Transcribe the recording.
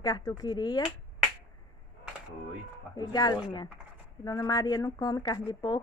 Que Arthur queria. Foi. E galinha. Dona Maria não come carne de porco.